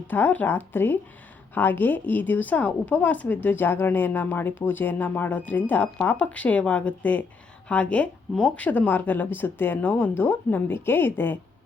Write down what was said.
ರಾತ್ರಿ. ಹಾಗೆ ಈ ದಿವಸ ಉಪವಾಸವಿದ್ದು ಜಾಗರಣೆಯನ್ನು ಮಾಡಿ ಪೂಜೆಯನ್ನು ಮಾಡೋದ್ರಿಂದ ಪಾಪಕ್ಷಯವಾಗುತ್ತೆ, ಹಾಗೆ ಮೋಕ್ಷದ ಮಾರ್ಗ ಲಭಿಸುತ್ತೆ ಅನ್ನೋ ಒಂದು ನಂಬಿಕೆ ಇದೆ.